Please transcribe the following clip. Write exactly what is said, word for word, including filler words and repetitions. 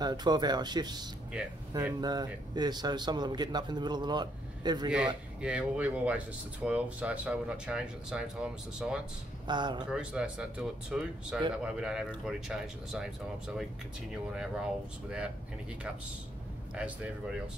Uh, twelve-hour shifts. Yeah. yeah, And uh, yeah. yeah, so some of them are getting up in the middle of the night every yeah, night. Yeah, well, we've always just the twelve, so, so we're not changing at the same time as the science Ah, right. crew, so they start do it too, so Yep. that way we don't have everybody changed at the same time, so we can continue on our roles without any hiccups as to everybody else.